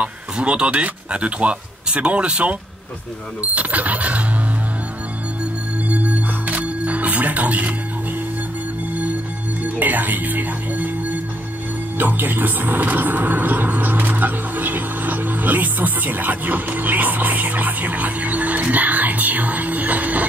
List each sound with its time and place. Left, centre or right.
0.0 s speech: right
3.5 s a sound: right
5.9 s music: right
9.6 s music: right
12.0 s speech: right